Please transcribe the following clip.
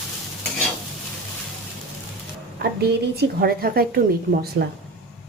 আর দিয়ে দিয়েছি ঘরে থাকা একটু মিট মশলা।